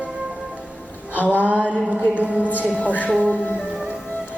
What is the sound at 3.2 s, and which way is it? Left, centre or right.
Music, left.